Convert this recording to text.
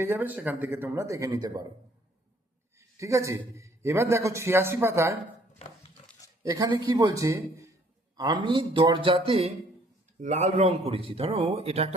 যাবে, সেখান থেকে তোমরা দেখে নিতে পারো। ঠিক আছে, এবার দেখো 86 পাতায় এখানে কি বলছে, আমি দরজাতে লাল রং করেছি। ধরো এটা একটা।